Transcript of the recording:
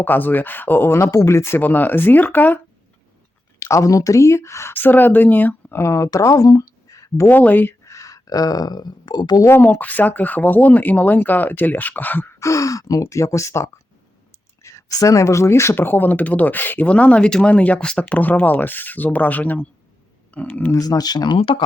Показує. На публіці вона зірка, а внутрі, всередині травм, болей, поломок, всяких вагон і маленька тележка. Ну, от якось так. Все найважливіше приховано під водою. І вона навіть в мене якось так програвалась зображенням, не значенням. Ну, така.